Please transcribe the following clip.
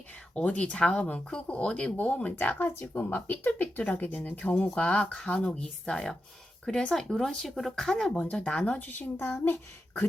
어디 자음은 크고 어디 모음은 작아지고 막 삐뚤삐뚤하게 되는 경우가 간혹 있어요. 그래서 이런 식으로 칸을 먼저 나눠주신 다음에 그